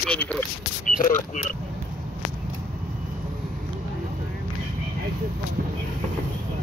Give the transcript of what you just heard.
Clear.